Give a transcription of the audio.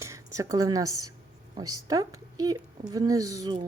Це коли в нас ось так і внизу.